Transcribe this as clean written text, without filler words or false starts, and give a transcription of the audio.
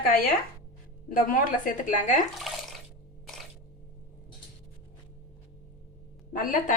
காயை இந்த மோரில் சேர்த்துக்கலாங்க. நல்லா.